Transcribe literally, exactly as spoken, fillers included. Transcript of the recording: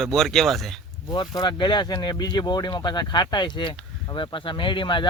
બોર કેવા છે? બોર થોડાક ગળ્યા છે ને બીજી બોવડીમાં પાછા ખાટાય છે. હવે પાછા મેરડીમાં.